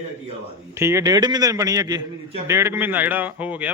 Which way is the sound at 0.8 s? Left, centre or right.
Centre.